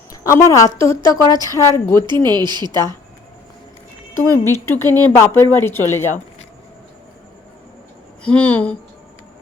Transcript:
আমার আত্মহত্যা করা ছাড়া আর গতি নেই সীতা। তুমি বিট্টুকে নিয়ে বাপের বাড়ি চলে যাও। হুম।